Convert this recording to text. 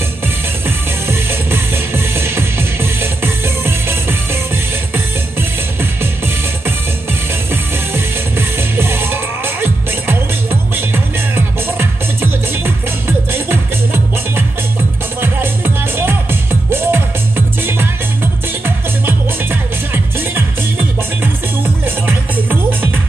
ไม่เอาไม่เอาไม่เอาแน่บอกว่ารักก็ไม่เชื่อจะให้พูดพร่ำเพรื่อจะให้พูดกันอยู่นั่นวันวันไม่ต้องทำอะไรหรือไงโอ้โอ้ชี้ไม้ก็เป็นนกชี้นกก็เป็นไม้บอกว่าไม่ใช่ไม่ใช่ชี้นั่นชี้นี่บอกให้ดูสิดูเล่นอะไรก็ไม่รู้